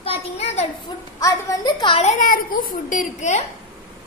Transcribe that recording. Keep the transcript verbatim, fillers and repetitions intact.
பார்த்தீங்கன்னா அதோட ஃபுட் அது வந்து கலராக இருக்கும் ஃபுட் இருக்கு.